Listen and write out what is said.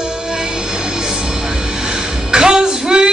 'Cause we